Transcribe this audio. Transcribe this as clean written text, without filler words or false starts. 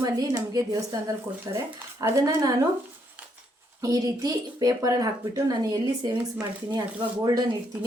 ಅಲ್ಲಿ ನಮಗೆ ದೇವಸ್ಥಾನದಲ್ಲಿ ಕೊಡ್ತಾರೆ. ಅದನ್ನು ನಾನು ಈ ರೀತಿ ಪೇಪರಲ್ಲಿ ಹಾಕಿಬಿಟ್ಟು ನಾನು ಎಲ್ಲಿ ಸೇವಿಂಗ್ಸ್ ಮಾಡ್ತೀನಿ ಅಥವಾ ಗೋಲ್ಡನ್ ಇಡ್ತೀನಿ.